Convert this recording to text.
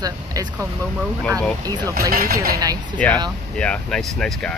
Is called Momo, and he's lovely. He's really nice as well. Yeah, nice guy.